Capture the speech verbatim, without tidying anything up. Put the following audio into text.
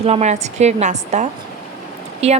আমার আজকের নাস্তা।